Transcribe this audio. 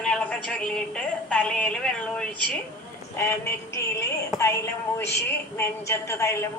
ങ്ങളൊക്കെ ചൊല്ലിയിട്ട് തലയിൽ വെള്ളമൊഴിച്ച് നെറ്റിയിൽ തൈലം പൂശി, നെഞ്ചത്ത് തൈലം.